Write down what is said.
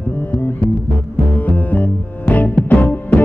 (no speech)